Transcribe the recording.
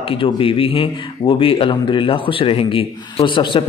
की जो बीवी हैं वो भी अल्हम्दुलिल्लाह खुश रहेंगी। तो सबसे।